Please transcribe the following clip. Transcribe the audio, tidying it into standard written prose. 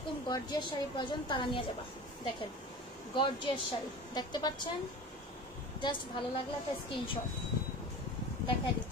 এরকম গর্জিয়াস শাড়ি প্রয়োজন তারা নিয়ে যাবা। দেখেন গর্জিয়াস শাড়ি দেখতে পাচ্ছেন, জাস্ট ভালো লাগলে একটা স্ক্রিনশট দেখাই দিচ্ছি।